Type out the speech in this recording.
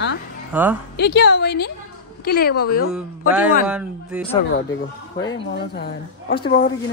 हँ? यो के हो बहिनी? के लेखेको बाबु यो? बाई वान पैसा घटेको खोइ मलाई थाहा छैन। अस्ति भर्खरै किने।